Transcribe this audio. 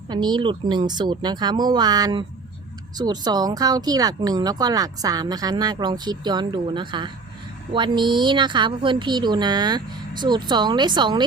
อันนี้หลุดหนึ่งสูตรนะคะ เมื่อวาน สูตร2เข้าที่หลัก1แล้วก็หลัก3นะคะนาคลองคิดย้อนดูนะคะ วันนี้นะคะเพื่อนๆพี่ดูนะ สูตร2ได้2ได้